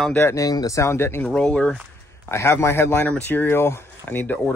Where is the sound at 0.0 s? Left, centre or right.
Centre.